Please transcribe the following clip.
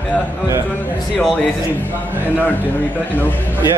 Yeah, no, you see all the ages in there and doing a wee bit, you know. Yeah.